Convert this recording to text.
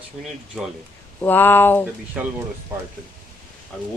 Minute জলে। Wow, এটা বিশাল বড় স্পার্কেল। আর।